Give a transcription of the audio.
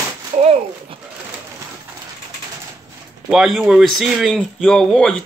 Oh! While you were receiving your award, you